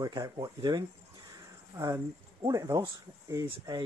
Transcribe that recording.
Work out what you're doing. All it involves is a